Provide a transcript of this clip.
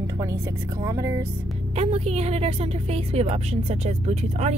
26 kilometers. And looking ahead at our center face, we have options such as Bluetooth audio.